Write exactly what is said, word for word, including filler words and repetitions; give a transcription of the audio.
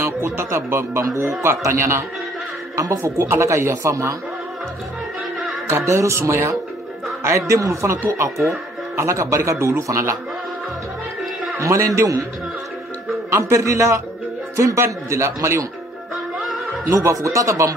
Ko Tata Bambo ko a taɲana, an b'a fɔ ko Ala ka yafa ma, ka dayɔrɔ sumaya. A ye den minnu fana to a kɔ, Ala ka barika don olu fana la. Maliyɛndenw, an pɛridila fɛnba de la. Maliyɛnw, n'u b'a fɔ ko Tata Bambo.